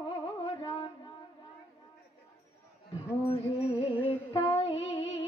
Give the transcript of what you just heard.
পরাণ ভরে তাই।